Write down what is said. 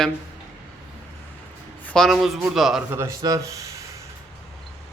Fanımız burada arkadaşlar.